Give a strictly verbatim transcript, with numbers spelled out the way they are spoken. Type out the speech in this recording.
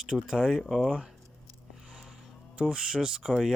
Tutaj, o, tu wszystko.